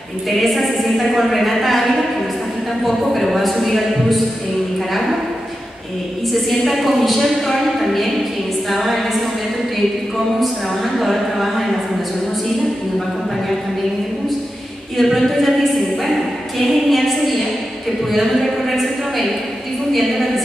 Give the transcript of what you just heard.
Teresa se sienta con Renata Ávila, que no está aquí tampoco, pero va a subir al bus en Nicaragua. Y se sienta con Michelle Thorne también, quien estaba en ese momento en Creative Commons trabajando, ahora trabaja en la Fundación Mozilla y nos va a acompañar también en el bus. Y de pronto ellas dicen, bueno, qué genial sería que pudiéramos recorrer Centroamérica difundiendo las